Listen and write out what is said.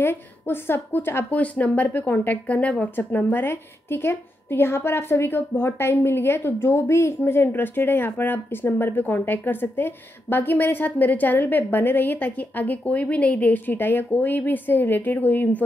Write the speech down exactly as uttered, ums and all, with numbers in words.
है, वो सब कुछ आपको इस नंबर पे कांटेक्ट करना है, व्हाट्सअप नंबर है, ठीक है। तो यहाँ पर आप सभी को बहुत टाइम मिल गया है, तो जो भी इसमें से इंटरेस्टेड है यहाँ पर आप इस नंबर पे कांटेक्ट कर सकते हैं। बाकी मेरे साथ मेरे चैनल पे बने रहिए ताकि आगे कोई भी नई डेट शीट आए या कोई भी इससे रिलेटेड कोई।